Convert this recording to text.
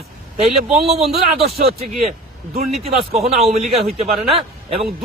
তাইলে বঙ্গবন্ধুর আদর্শ হচ্ছে গিয়ে দুর্নীতিবাজ কখনো আওয়ামী লীগের হইতে পারে না এবং।